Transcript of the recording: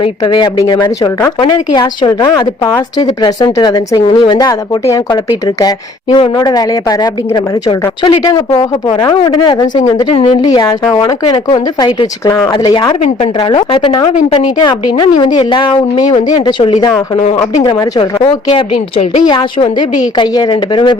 இப்பவே அப்படிங்கிற மாதிரி சொல்றான். உடனே அதுக்கு யாஷ் சொல்றான், அது பாஸ்ட் இது பிரசன்ட் ரதன் சிங், நீ வந்து அதை போட்டு ஏன் குழப்பிட்டு இருக்க, நீ உன்னோட வேலையை பாரு அப்படிங்கிற மாதிரி சொல்றான். சொல்லிட்டு அங்க போக போறான். உடனே ரதன் சிங் வந்துட்டு நில்லு யாஷ், உனக்கும் எனக்கும் வந்து ஃபைட் வச்சுக்கலாம், அதுல யார் வின் பண்றாலோ, இப்ப நான் வின் பண்ணிட்டேன் அப்படின்னா நீ வந்து எல்லா உண்மையும் வந்து என்கிட்ட சொல்லிதான் ஆகணும் அப்படிங்கிற மாதிரி சொல்றான். ஓகே அப்படின்னு சொல்லிட்டு யாஷு வந்து இப்படி கையை ரெண்டு பேருமே